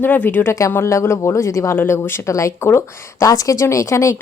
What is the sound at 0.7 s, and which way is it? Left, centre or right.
Speech, left.